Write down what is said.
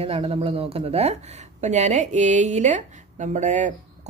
എന്നാണ് നമ്മൾ നോക്കുന്നത്. അപ്പം ഞാൻ എയിൽ നമ്മുടെ